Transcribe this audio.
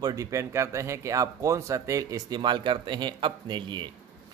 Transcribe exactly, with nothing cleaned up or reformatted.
ऊपर डिपेंड करते हैं कि आप कौन सा तेल इस्तेमाल करते हैं अपने लिए।